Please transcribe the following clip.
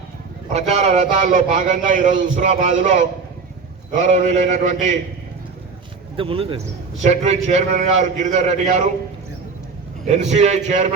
ప్రచార రథాల్లో భాగంగా ఈరోజు హుస్నాబాద్లో గౌరవనీయులైనటువంటి సెట్విన్ చైర్మన్ గారు గిరిధర్ రెడ్డి గారు, ఎన్సీఐ చైర్మన్.